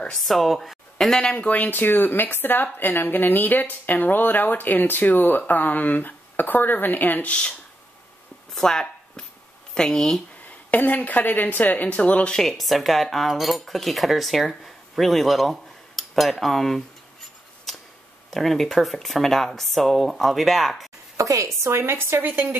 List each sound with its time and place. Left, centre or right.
0.1 s speech: centre
1.4 s a woman's voice: left
8.5 s a sound: centre
9.8 s speech: centre
10.7 s a woman's voice: left
12.4 s speech: centre
16.0 s cutlery: centre
17.7 s a sound: centre
18.3 s speech: centre
21.2 s speech: right
21.6 s a woman's voice: right